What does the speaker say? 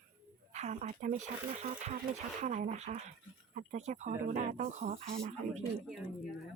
ภาพอาจจะไม่ชัดนะคะ ภาพไม่ชัดเท่าไหร่นะคะ อาจจะแค่พอดูได้ต้องขออภัยนะคะพี่ๆ